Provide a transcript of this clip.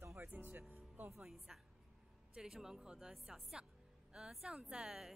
等会儿进去供奉一下。这里是门口的小象，象在。